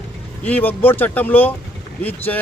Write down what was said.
ఈ వక్ఫ్ బోర్డు చట్టంలో ఈ